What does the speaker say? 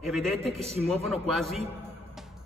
E vedete che si muovono quasi.